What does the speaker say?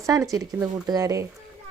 അവസാനിച്ചിരിക്കുന്നു കൂട്ടുകാരെ.